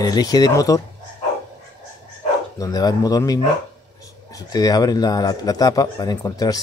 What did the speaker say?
En el eje del motor, donde va el motor mismo, si ustedes abren la tapa, van a encontrarse.